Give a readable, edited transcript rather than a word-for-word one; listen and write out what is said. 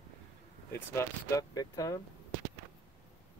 It's not stuck big time.